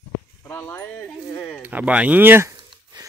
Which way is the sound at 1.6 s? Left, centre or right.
Right.